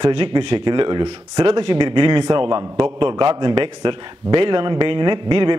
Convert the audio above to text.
Trajik bir şekilde ölür. Sıra dışı bir bilim insanı olan Dr. Godwin Baxter, Bella'nın beynini bir bebek